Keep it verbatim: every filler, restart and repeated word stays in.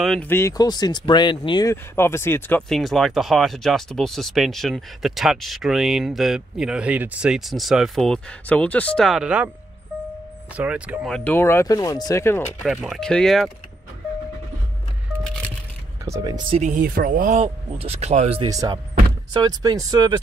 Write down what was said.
Owned vehicle since brand new. Obviously it's got things like the height adjustable suspension, the touch screen, the you know heated seats and so forth. So we'll just start it up. Sorry, it's got my door open. One second, I'll grab my key out because I've been sitting here for a while. We'll just close this up. So it's been serviced.